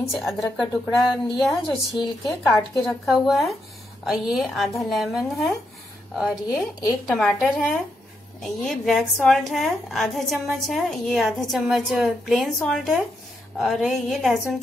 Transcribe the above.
Inch अदरक का टुकड़ा लिया है जो छील के काट के रखा हुआ है, और ये आधा लेमन है, और ये एक टमाटर है, ये ब्लैक सॉल्ट है आधा चम्मच है, ये आधा चम्मच प्लेन सॉल्ट है, और ये लहसुन।